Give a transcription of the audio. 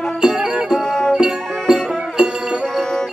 (no speech)